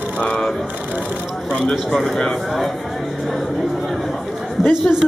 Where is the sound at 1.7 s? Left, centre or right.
Centre.